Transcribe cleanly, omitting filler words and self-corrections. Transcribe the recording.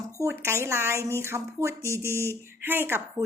พูด guideline มีคำพูดดีๆ ให้กับคุณ